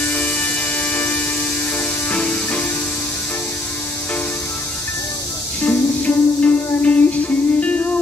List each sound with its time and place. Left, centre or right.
2.0 s music: left
5.6 s music: left